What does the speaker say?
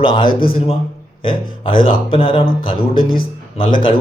ആദ്യത്തെ സിനിമ. അതായത് അപ്പനാരാണ്? കലൂർ ഡെന്നീസ്. നല്ല കഴിവ്.